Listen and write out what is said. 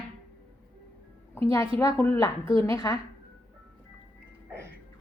คุณยายคิดว่าคุณหลานกลืนไหมคะ?